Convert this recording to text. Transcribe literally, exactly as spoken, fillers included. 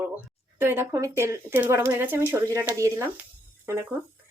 তো এই দেখো, আমি তেল তেল গরম হয়ে গেছে, আমি সরু জিরাটা দিয়ে দিলাম। দেখো।